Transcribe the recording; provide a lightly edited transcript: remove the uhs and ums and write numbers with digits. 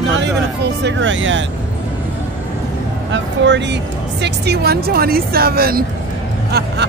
Not even a full cigarette yet. At 40, 61.27.